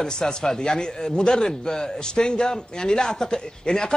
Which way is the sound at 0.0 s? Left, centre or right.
Centre.